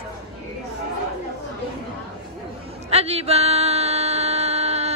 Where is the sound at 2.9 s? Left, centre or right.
Right.